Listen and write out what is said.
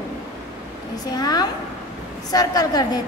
तो इसे हम सर्कल कर देते।